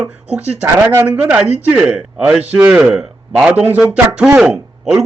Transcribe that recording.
혹시 자랑하는 건 아니지? 아이씨, 마동석 짝퉁! 얼굴.